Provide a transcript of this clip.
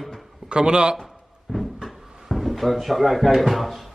Coming up. Don't shut that gate on us.